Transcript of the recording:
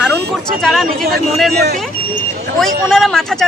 ধারণ করছে যারা নিজেদের মনের মধ্যে, ওই ওনারা মাথা।